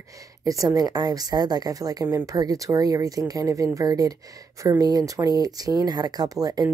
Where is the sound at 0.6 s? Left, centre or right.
Right.